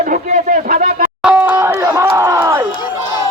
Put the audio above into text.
ঢুকিয়েছে সাদা। ভাই।